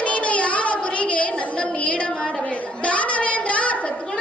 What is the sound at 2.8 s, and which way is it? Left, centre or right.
Child singing, left.